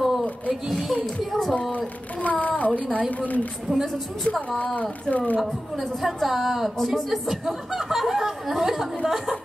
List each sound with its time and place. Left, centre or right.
1.0 s speech: centre
2.2 s a child's voice: left
3.7 s speech: centre
5.1 s speech: left
5.4 s speech: centre